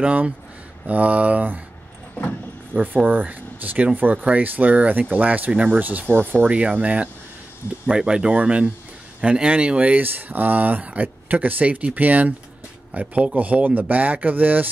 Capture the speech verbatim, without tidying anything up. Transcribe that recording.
Them. Uh, or for just get them for a Chrysler. I think the last three numbers is four forty on that, right by Dorman. And anyways, uh, I took a safety pin. I poke a hole in the back of this.